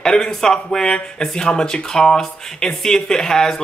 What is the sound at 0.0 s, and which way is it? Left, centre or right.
Speech, centre.